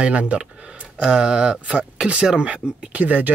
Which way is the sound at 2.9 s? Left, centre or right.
Right.